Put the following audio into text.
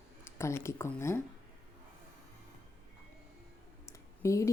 கலக்கிக்கோங்க.